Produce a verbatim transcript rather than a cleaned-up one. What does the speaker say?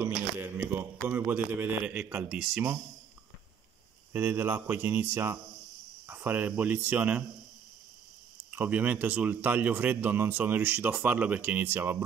Alluminio termico, come potete vedere è caldissimo. Vedete l'acqua che inizia a fare l'ebollizione? Ovviamente sul taglio freddo non sono riuscito a farlo perché iniziava a bruciare.